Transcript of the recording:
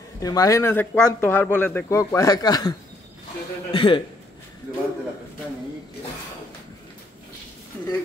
Imagínense cuántos árboles de coco hay acá. Levante la pestaña ahí.